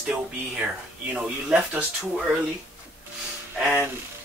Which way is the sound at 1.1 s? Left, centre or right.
Centre.